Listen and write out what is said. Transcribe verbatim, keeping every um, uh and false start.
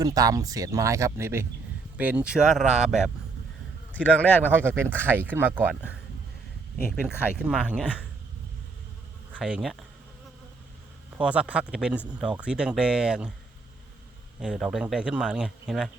ขึ้นตามเศษไม้ครับนี่ไปเป็นเชื้อราแบบ ที่แรกๆนะเขาจะเป็นไข่ขึ้นมาก่อน นี่เป็นไข่ขึ้นมาอย่างเงี้ย ไข่อย่างเงี้ย พอสักพักจะเป็นดอกสีแดงๆเออดอกแดงๆขึ้นมานี่ไงเห็นไหม